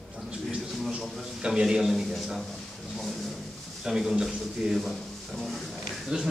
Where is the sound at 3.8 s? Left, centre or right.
Centre.